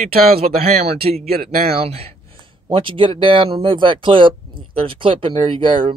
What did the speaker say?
Few times with the hammer until you get it down. Once you get it down, remove that clip. There's a clip in there you got to